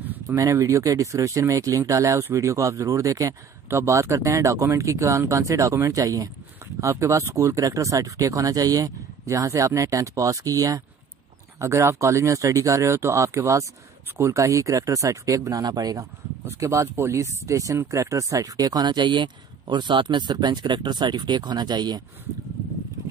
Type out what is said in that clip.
तो मैंने वीडियो के डिस्क्रिप्शन में एक लिंक डाला है, उस वीडियो को आप ज़रूर देखें। तो अब बात करते हैं डॉक्यूमेंट की, कौन कौन से डॉक्यूमेंट चाहिए। आपके पास school character certificate होना चाहिए जहां से आपने 10th पास की है। अगर आप कॉलेज में स्टडी कर रहे हो तो आपके पास स्कूल का ही करेक्टर सर्टिफिकेट बनाना पड़ेगा। उसके बाद police station character certificate होना चाहिए और साथ में सरपंच करेक्टर सर्टिफिकेट होना चाहिए।